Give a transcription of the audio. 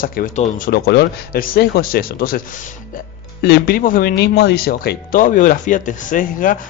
Que ves todo de un solo color. El sesgo es eso. Entonces, el empirismo feminismo dice, ok, toda biografía te sesga.